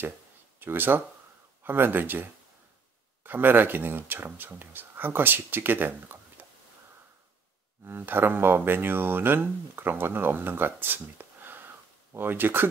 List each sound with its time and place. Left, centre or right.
0.6 s speech: right
3.3 s speech: right
7.8 s speech: right